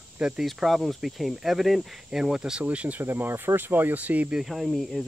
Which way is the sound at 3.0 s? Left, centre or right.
Right.